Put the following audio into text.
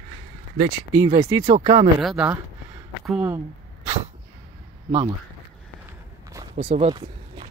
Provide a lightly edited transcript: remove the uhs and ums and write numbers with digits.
Deci investiți o cameră, da, cu... Mamă, o să văd.